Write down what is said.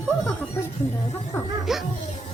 소가 갖고 싶은데 석화.